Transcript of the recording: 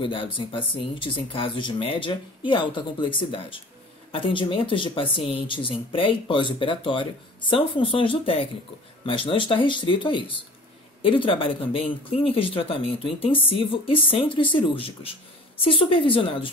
Cuidados em pacientes em casos de média e alta complexidade. Atendimentos de pacientes em pré e pós-operatório são funções do técnico, mas não está restrito a isso. Ele trabalha também em clínicas de tratamento intensivo e centros cirúrgicos. Se supervisionados